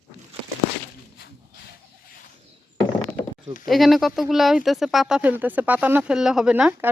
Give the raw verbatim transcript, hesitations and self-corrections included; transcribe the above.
এখানে কতগুলা হইতেছে পাতা ফেলতেছে, পাতা না ফেললে হবে না।